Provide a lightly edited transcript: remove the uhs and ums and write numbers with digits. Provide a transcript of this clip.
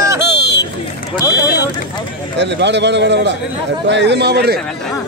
ಎಲ್ಲಿ ಬೇಡ ಬೇಡ ಬೇಡ ಬೇಡ, ಇದು ಮಾಡ್ಬೇಡ್ರಿ.